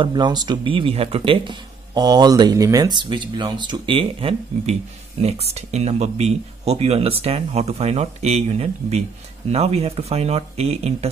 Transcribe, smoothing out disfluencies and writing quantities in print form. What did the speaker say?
Belongs to B, we have to take all the elements which belongs to A and B. Next, in number B, hope you understand how to find out A union B. Now we have to find out A.